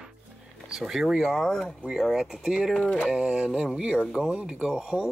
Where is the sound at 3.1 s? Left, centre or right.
Right.